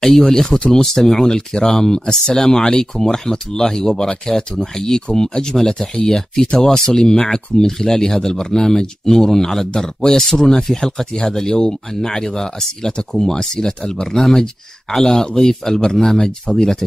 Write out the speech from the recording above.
أيها الإخوة المستمعون الكرام، السلام عليكم ورحمة الله وبركاته. نحييكم أجمل تحية في تواصل معكم من خلال هذا البرنامج نور على الدرب. ويسرنا في حلقة هذا اليوم أن نعرض أسئلتكم وأسئلة البرنامج على ضيف البرنامج فضيلة.